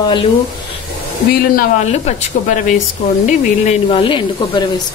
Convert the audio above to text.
వీలున్న వాళ్ళు పచ్చి కొబ్బరి వేసుకోండి, వీలు లేని వాళ్ళు ఎండు కొబ్బరి వేసుకోండి.